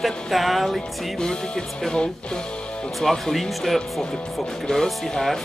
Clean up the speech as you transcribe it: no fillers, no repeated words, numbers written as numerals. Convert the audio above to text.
Täli gewesen, würde ich jetzt behaupten. Und zwar kleinste von der Grösse her.